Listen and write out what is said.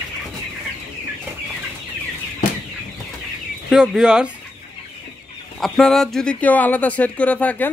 প্রিয় ভিউয়ার্স, আপনারা যদি কেউ আলাদা সেট করে থাকেন।